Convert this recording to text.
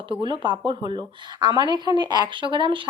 কতগুলো পাঁপড় হলো। আমার এখানে 100 গ্রাম।